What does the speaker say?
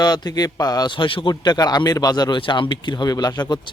থেকে 600 কোটি টাকার আমের বাজার রয়েছে, আম বিক্রি হবে বলে আশা করছে।